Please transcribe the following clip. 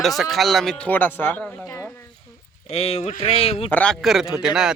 थोडस खाल्ला मी थोडासा. ए उठ रे उठ. राग करत होते ना.